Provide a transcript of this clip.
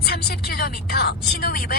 30km 신호 위반.